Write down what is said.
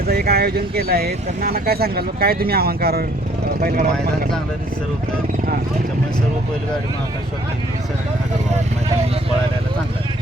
एक आयोजन केलं आहे, तर नाना काय सांगाल, काय तुम्ही आव्हान कराल बैलगाडा? मैदान चांगलं रितसर होतं, त्यामुळे सर्व बैलगाडी मालक शौकीन सगळ्यांनी हजर व्हावं. मैदान पळायला चांगलं आहे.